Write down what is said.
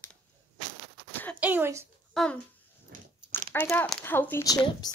Anyways, I got healthy chips.